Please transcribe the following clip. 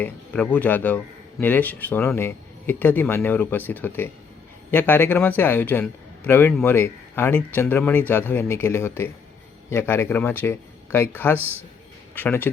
प्रभू जाधव, निलेश सोनवणे इत्यादी मान्यवर उपस्थित होते. या कार्यक्रमाचे आयोजन प्रवीण मोरे आणि चंद्रमणी जाधव यांनी केले होते. या कार्यक्रमाचे काही खास क्षणचित्र.